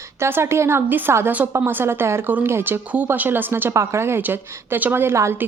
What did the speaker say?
त्यासाठी आहे ना अगदी साधा सोपा मसाला तयार करून घ्यायचे. खूप अशा लसणाच्या पाकळ्या घ्यायच्यात, त्याच्यामध्ये लाल